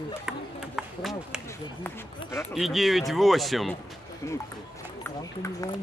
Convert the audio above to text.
И 9-8.